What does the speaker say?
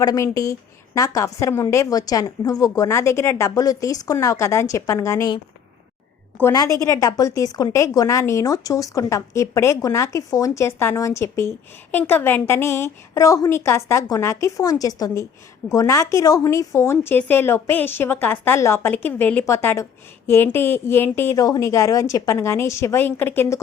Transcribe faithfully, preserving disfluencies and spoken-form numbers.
ఏంటి? నాకు అవసరం ఉండే వచ్చాను. నువ్వు గుణ దగ్గర డబ్బులు తీసుకున్నావు కదా అని చెప్పాను. కానీ గుణ దగ్గర డబ్బులు తీసుకుంటే గుణ నేను చూసుకుంటాం, ఇప్పుడే గుణాకి ఫోన్ చేస్తాను అని చెప్పి ఇంకా వెంటనే రోహిణి కాస్త గుణాకి ఫోన్ చేస్తుంది. గుణాకి రోహిణి ఫోన్ చేసే లోపే శివ కాస్త లోపలికి వెళ్ళిపోతాడు. ఏంటి ఏంటి రోహిణి గారు అని చెప్పాను. కానీ శివ ఇక్కడికి ఎందుకు?